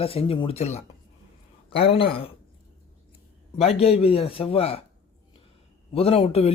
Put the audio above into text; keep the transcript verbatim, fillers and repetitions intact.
செஞ்சு முடிச்சிடலாம். காரணம், பாக்கியாதிபதியான செவ்வாய் புதனை விட்டு வெளி.